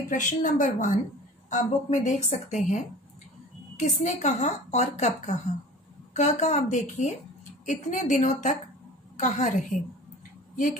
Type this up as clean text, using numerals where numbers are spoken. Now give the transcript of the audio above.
प्रश्न नंबर 1 आप बुक में देख सकते हैं, किसने कहा और कब कहा। क का आप देखिए, इतने दिनों तक कहाँ रहे, ये।